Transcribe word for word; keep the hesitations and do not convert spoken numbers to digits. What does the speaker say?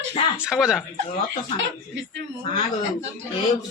শাঁখ বাজা। অত।